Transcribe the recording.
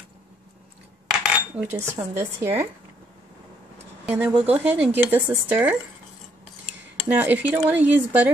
which is from this here. And then we'll go ahead and give this a stir. Now, if you don't want to use butter.